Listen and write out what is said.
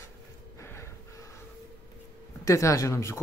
Deterjanımızı